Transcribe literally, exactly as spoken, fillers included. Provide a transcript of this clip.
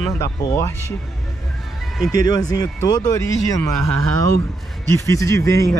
Da Porsche. Interiorzinho todo original. Difícil de ver, hein,